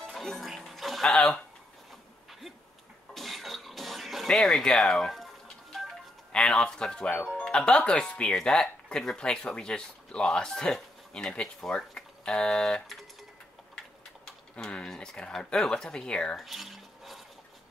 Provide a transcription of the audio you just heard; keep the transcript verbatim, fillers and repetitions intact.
Uh-oh. There we go. And off the cliff as well. A Boko Spear! That could replace what we just lost in a pitchfork. Uh... Hmm, it's kinda hard. Oh, what's over here?